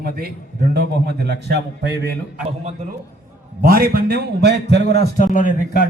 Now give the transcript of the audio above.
బహుమతి, రెండో బహుమతి 1,30,000 బహుమతులు. భారీ పందెం ఉభయ తెలుగు రాష్ట్రాల్లోని రికార్డు.